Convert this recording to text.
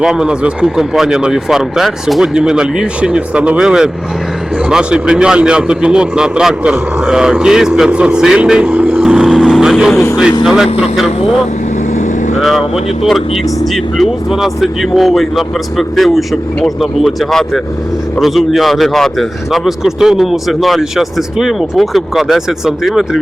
Вами на зв'язку компанія Navifarm Tech. Сьогодні ми на Львівщині встановили наш преміальний автопілот на трактор Кейс 500 сильний. На ньому стоїть електрокермо, монітор XD 12-дюймовий на перспективу, щоб можна було тягати розумні агрегати. На безкоштовному сигналі зараз тестуємо, похибка 10 см.